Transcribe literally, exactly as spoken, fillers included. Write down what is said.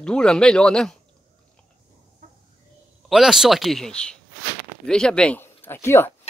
Dura, melhor, né? Olha só aqui, gente. Veja bem. Aqui, ó.